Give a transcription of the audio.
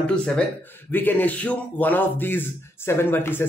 To 7, we can assume one of these 7 vertices.